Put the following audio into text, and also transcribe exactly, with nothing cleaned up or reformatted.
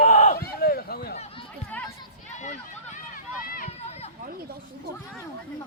소리 질러라, 강우야. 아니, 나 그거.